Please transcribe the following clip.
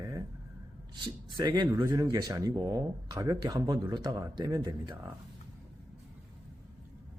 세게 눌러주는 것이 아니고 가볍게 한번 눌렀다가 떼면 됩니다.